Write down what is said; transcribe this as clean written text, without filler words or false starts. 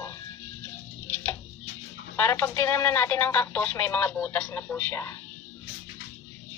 Para pag tinanim na natin ang cactus, may mga butas na po siya.